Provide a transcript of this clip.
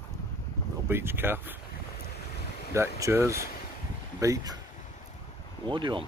Little beach cafe, deck chairs, beach. What do you want?